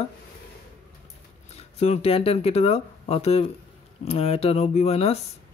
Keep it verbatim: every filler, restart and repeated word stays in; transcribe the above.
সুতরাং tan tan কেটে দাও, অতএব এটা নব্বই মাইনাস।